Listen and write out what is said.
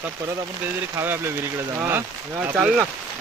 आता परत आपण कधीतरी खाऊया आपल्या विहिरीकडे जाऊन, हा? हा, चाल ना.